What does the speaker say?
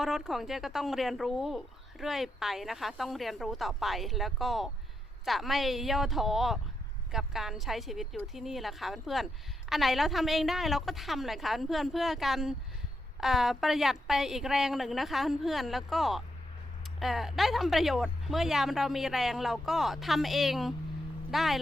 รถของเจ๊ก็ต้องเรียนรู้เรื่อยไปนะคะ ต้องเรียนรู้ต่อไปแล้วก็ จะไม่ย่อท้อ กับการใช้ชีวิตอยู่ที่นี่แหละค่ะเพื่อนๆอันไหนเราทำเองได้เราก็ทำเลยค่ะเพื่อนๆเพื่อการ ประหยัดไปอีกแรงหนึ่งนะคะเพื่อนๆแล้วก็ได้ทำประโยชน์เมื่อยามเรามีแรงเราก็ทำเอง ได้